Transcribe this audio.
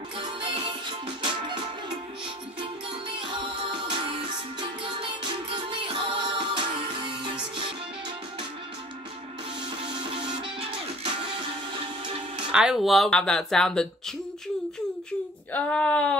I love that sound, the ching, ching, ching, ching. Oh.